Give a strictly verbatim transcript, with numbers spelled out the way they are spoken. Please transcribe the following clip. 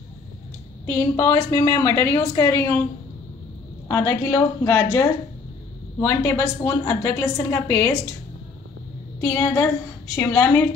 तीन पाव इसमें मैं मटर यूज़ कर रही हूँ, आधा किलो गाजर, one table spoon अदरक लहसुन का पेस्ट, तीन अदद शिमला मिर्च।